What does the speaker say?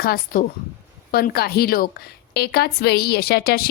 असतो, पण काही लोक एकाच वेळी यशाच्या.